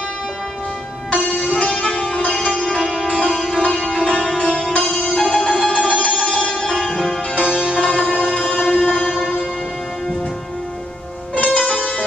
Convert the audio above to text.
(no speech)